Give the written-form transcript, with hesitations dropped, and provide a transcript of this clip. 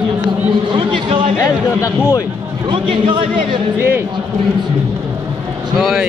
Руки к голове. Эдгар, атакуй! Руки к голове верни. Бей! Ой.